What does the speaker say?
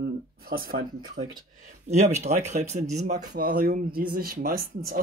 Fressfeinden kriegt. Hier habe ich drei Krebse in diesem Aquarium, die sich meistens